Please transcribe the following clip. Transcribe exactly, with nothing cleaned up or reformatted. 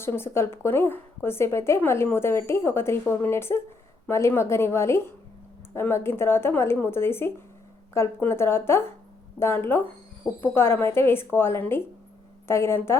Mushrooms కలుపుకొని కొద్దిసేపు అయితే మళ్ళీ మూత పెట్టి ఒక three four minutes మళ్ళీ మగ్గనివ్వాలి. అవి మగ్గిన తర్వాత మళ్ళీ మూత తీసి కలుపుకున్న తర్వాత దాంట్లో ఉప్పు కారం అయితే వేసుకోవాలండి తగినంత.